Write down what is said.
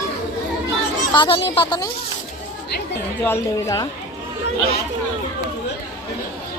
পাতা নেই, পাতা নেই, জল দেবে, দাঁড়া।